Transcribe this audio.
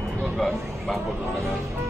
Ko ka bakod na tanan.